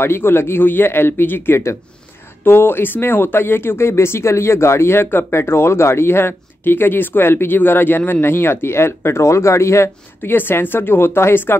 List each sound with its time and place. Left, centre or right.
0.0 s speech: left
10.3 s speech: left